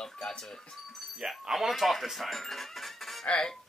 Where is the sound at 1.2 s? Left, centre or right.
Centre.